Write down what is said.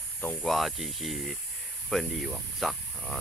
冬瓜继续奋力往上啊。